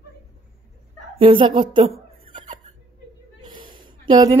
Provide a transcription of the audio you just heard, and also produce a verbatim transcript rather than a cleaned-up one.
Ya se acostó. Ya lo tiene.